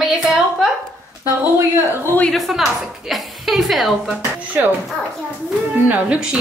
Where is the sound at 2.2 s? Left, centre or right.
Centre.